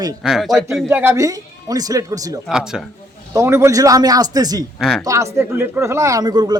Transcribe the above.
হ্যাঁ। ওই তিনটা গাভী উনি সিলেক্ট করছিল। আচ্ছা। তো উনি বলছিল আমি আসতেছি, তো আসতে একটু লেট করে ফেলা, আমি গরুগুলো।